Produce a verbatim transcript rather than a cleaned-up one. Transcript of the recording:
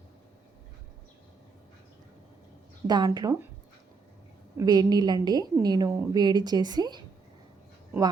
దాంట్లో వేడి నీళ్ళండి, నేను వేడి చేసి.